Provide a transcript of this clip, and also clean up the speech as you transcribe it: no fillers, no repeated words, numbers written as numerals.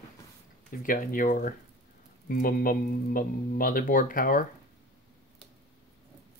You've got your motherboard power.